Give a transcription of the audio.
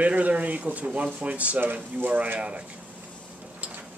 Greater than or equal to 1.7, you are ionic.